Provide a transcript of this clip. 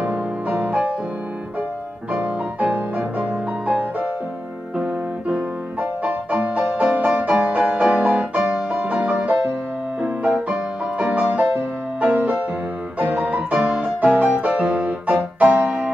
(no speech)